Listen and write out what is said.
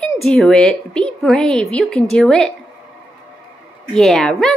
Can do it. Be brave. You can do it. Yeah, run.